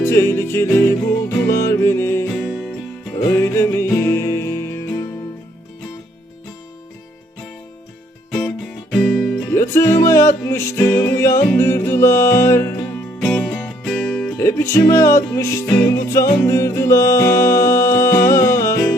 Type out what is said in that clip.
Tehlikeli buldular beni, öyle miyim? Yatağıma yatmıştım, uyandırdılar. Hep içime atmıştım, utandırdılar.